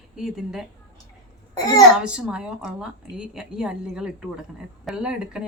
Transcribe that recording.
ഇതിനാവശ്യമായ ഉള്ള ഈ അല്ലികൾ ഇട്ട് കൊടുക്കണം. വെള്ളം എടുക്കണ.